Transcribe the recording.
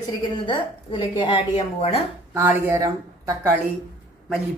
വെച്ചിരിക്കുന്നത് ഇതിലേക്ക് ആഡ് ചെയ്യാൻ പോവാണ്. നാളികേരം, തക്കാളി, മല്ലി.